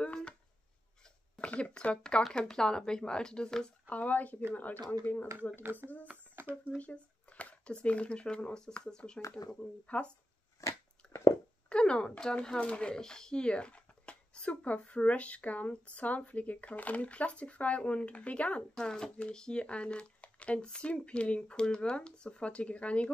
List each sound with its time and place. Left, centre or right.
0.0 s a sound: centre
1.5 s speech: centre
3.9 s speech: left
5.6 s speech: right
6.4 s a sound: right
6.8 s speech: centre
10.6 s biting: left
11.7 s speech: centre